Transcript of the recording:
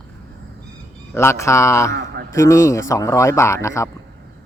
ราคาที่นี่ 200 บาทนะครับ